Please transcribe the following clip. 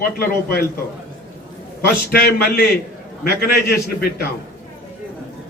కోట్ల రూపాయలతో first time మళ్ళీ మెకనైజేషన్ పెట్టాం.